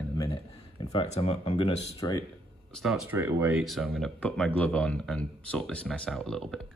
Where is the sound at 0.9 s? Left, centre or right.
Left.